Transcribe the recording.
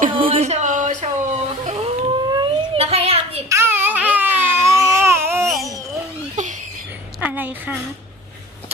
โชว์โชว์โชว์ แล้วพยายามหยิบของเล่นมาของเล่น อะไรคะ?